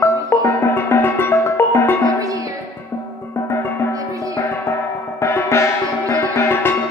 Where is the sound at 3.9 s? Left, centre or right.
Right.